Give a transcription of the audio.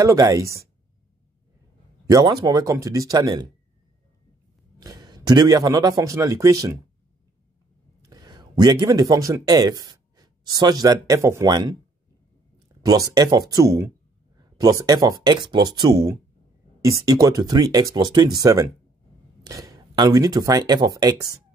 Hello guys, you are once more welcome to this channel. Today we have another functional equation. We are given the function f such that f of 1 plus f of 2 plus f of x plus 2 is equal to 3x plus 27. And we need to find f of x.